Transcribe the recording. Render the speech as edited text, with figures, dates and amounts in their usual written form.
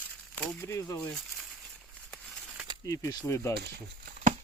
Обрізали і пішли далі.